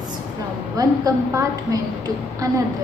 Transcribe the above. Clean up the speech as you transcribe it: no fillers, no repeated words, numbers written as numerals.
From one compartment to another.